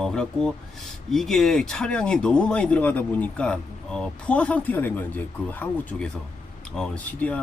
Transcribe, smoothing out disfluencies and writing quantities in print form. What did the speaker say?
그래갖고 이게 차량이 너무 많이 들어가다 보니까 포화 상태가 된 거예요. 이제 그 항구 쪽에서.